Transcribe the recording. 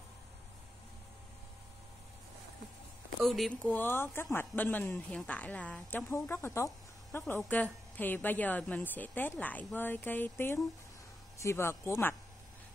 Ưu điểm của các mạch bên mình hiện tại là chống hú rất là tốt, rất là ok. Thì bây giờ mình sẽ test lại với cái tiếng reverb của mạch.